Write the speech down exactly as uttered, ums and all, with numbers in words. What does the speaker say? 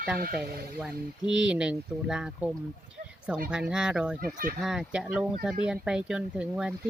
ตั้งแต่วันที่ หนึ่ง ตุลาคม สองพันห้าร้อยหกสิบห้า จะลงทะเบียนไปจนถึงวันที่